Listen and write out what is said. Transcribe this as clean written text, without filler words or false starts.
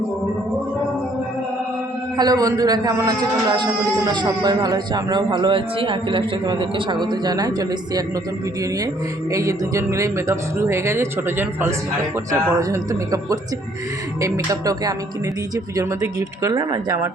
Hello বন্ধুরা, কেমন আছো তোমরা? আশা করি তোমরা সবাই ভালো আছো, আমরাও ভালো আছি। আঁকি লাইফস্টাইলে তোমাদেরকে স্বাগত জানাই। চলে এসেছি এক নতুন ভিডিও নিয়ে। এই যে দুজন মিলে মেকআপ শুরু হয়ে গেছে। ছোটোজন ফলস মেকআপ করছে, বড়জন তো মেকআপ করছে। এই মেকআপটা ওকে আমি কিনে দিয়েছি, পুজোর মধ্যে গিফট করলাম। আর জামা।